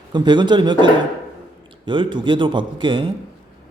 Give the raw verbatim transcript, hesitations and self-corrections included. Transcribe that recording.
그럼 백 원짜리 몇 개도? 열두 개도 바꿀게.